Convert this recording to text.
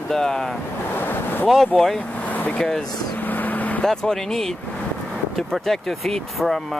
Lowboy, because that's what you need to protect your feet from